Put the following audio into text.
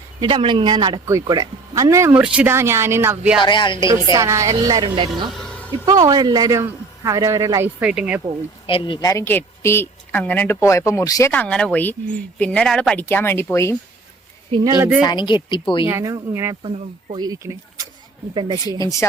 എന്നിട്ട് നമ്മളിങ്ങനെ നടക്കും കൂടെ. അന്ന് മുർഷിദ, ഞാന്, നവ്യ, കൊറേ ആളുണ്ട്. റുക്സാന എല്ലാരും ഉണ്ടായിരുന്നു. ഇപ്പൊ എല്ലാരും അവരവരെ ലൈഫായിട്ട് ഇങ്ങനെ പോകും. എല്ലാരും കെട്ടി അങ്ങനെ പോയപ്പോ മുർഷിയൊക്കെ അങ്ങനെ പോയി. പിന്നെ ഒരാള് പഠിക്കാൻ വേണ്ടി പോയി. പിന്നുള്ളത് ഇൻസാനും കെട്ടിപ്പോയി. ഞാനും ഇങ്ങനെ ഇപ്പൊ പോയിരിക്കണേ. ഇപ്പൊ എന്താ ചെയ്യാ? ഇൻഷാ.